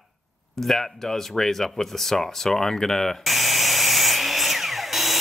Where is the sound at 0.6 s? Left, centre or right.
Centre.